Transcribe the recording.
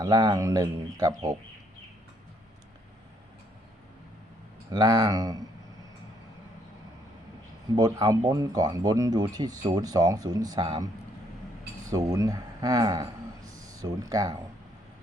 ล่าง1กับ6ล่าง บนเอาบนก่อนบนอยู่ที่02 03 05 09